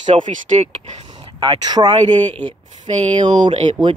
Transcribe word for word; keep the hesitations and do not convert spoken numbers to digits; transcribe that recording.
Selfie stick. I tried it, it failed, it wouldn't.